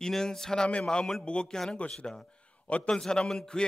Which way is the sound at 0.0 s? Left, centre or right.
Centre.